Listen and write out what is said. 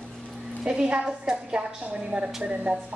If you have a skeptic action when you want to put in, that's fine.